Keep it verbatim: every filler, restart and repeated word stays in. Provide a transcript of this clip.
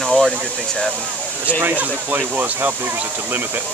Hard and good things happen. As strange as the play was, how big was it to limit that?